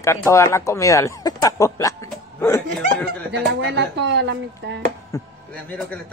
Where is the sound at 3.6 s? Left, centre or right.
Right.